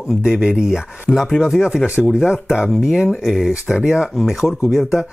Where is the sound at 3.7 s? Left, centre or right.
Centre.